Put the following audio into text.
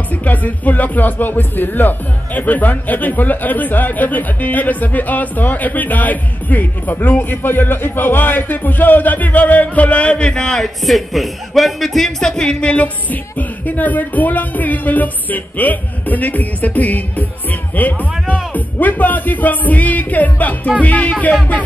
Because it's full of class, but we still love every brand, every color, every size, every Adidas, every All-Star, every night. Green, if a blue, if a yellow, if a white, if a shows a different color every night. Simple. When the team step in, we look simple. In a red, gold and green, we look simple. When the king step in, simple. We party from weekend back to weekend. We